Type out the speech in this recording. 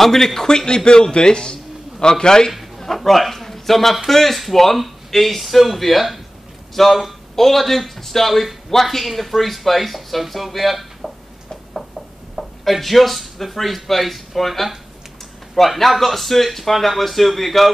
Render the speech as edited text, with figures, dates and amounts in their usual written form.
I'm going to quickly build this, okay? Right, so my first one is Sylvia. So all I do to start with, whack it in the Freespace. So Sylvia, adjust the Freespace pointer. Right, now I've got a search to find out where Sylvia